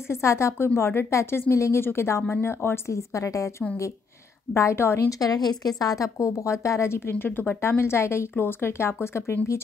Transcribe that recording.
इसके साथ आपको एम्ब्रॉयडर्ड पैचेस मिलेंगे जो कि दामन और स्लीव्स पर अटैच होंगे। Bright orange colour है। इसके साथ आपको बहुत प्यारा जी प्रिंटेड दुपट्टा मिल जाएगा। ये क्लोज करके आपको इसका प्रिंट भी।